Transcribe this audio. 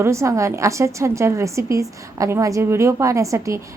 सांगा आणि अशाच छान छान रेसिपीज आणि माझे व्हिडिओ पाहण्यासाठी.